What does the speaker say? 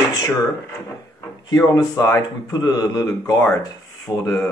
Make sure here on the side we put a little guard for the